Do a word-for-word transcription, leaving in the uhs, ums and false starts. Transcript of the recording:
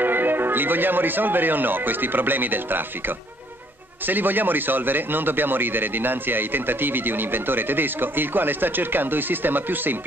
Li vogliamo risolvere o no questi problemi del traffico? Se li vogliamo risolvere, non dobbiamo ridere dinanzi ai tentativi di un inventore tedesco, il quale sta cercando il sistema più semplice.